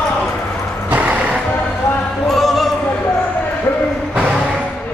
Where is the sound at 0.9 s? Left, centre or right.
Right.